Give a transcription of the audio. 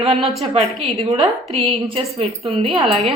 One వచ్చేప్పటికి ఇది కూడా 3 ఇంచెస్ విడ్త్ ఉంది. అలాగే.